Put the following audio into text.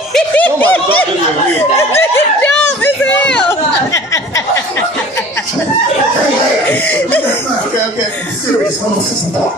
Somebody drop this nigga. Dumb as hell. Okay. Sirius 106.